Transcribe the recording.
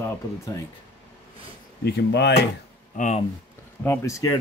Top of the tank. You can buy, don't be scared.